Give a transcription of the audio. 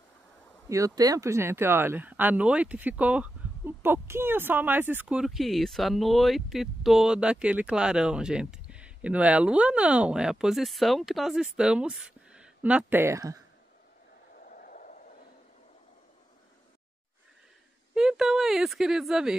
E o tempo, gente, olha, à noite ficou um pouquinho só mais escuro que isso. A noite toda aquele clarão, gente. E não é a lua, não, é a posição que nós estamos na Terra. Então é isso, queridos amigos.